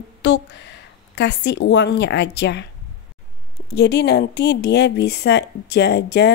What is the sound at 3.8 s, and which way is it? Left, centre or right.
Speech, left.